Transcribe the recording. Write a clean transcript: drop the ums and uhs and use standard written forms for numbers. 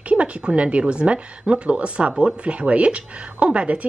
كيما كي كنا نديرو زمان، نطلو الصابون في الحوايج ومن بعد.